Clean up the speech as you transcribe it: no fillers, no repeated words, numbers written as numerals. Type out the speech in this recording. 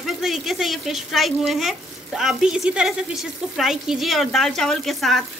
Perfect तरीके से ये फ़िश फ्राई हुए हैं। तो आप भी इसी तरह से फिशेस को फ्राई कीजिए और दाल चावल के साथ।